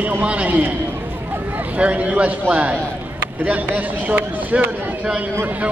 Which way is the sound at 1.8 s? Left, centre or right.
Right.